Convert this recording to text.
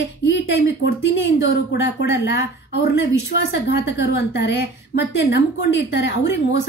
ಈ ಟೈಮಿಗೆ ಕೊಡ್ತೀನಿ ಇಂದವರು ಕೂಡ ಕೊಡಲ್ಲ, ಅವ್ರನ್ನ ವಿಶ್ವಾಸಘಾತಕರು ಅಂತಾರೆ. ಮತ್ತೆ ನಂಬ್ಕೊಂಡಿರ್ತಾರೆ, ಅವ್ರಿಗೆ ಮೋಸ.